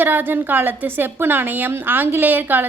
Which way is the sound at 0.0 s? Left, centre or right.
Right.